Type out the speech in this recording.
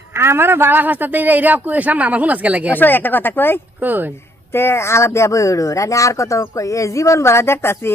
আমার বাড়া হস্তাতে এরা সামনে আমার হুনাস লাগে। অবশ্য একটা কথা কই। কোন? তে আলাপ বিয়া বই রানি আর কত জীবন ভরা দেখতাছি।